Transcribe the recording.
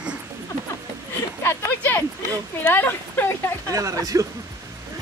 Catuche, mira lo que me voy a Mira la recibo.